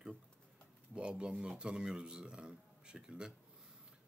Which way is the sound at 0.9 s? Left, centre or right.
Centre.